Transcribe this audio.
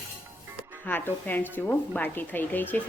હા, તો ફ્રેન્ડ્સ, જુઓ, બાટી થઈ ગઈ છે.